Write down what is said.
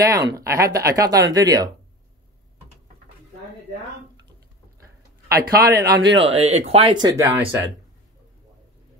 Down. I caught that on video. You tighten it down? I caught it on video. It quiets it down, I said.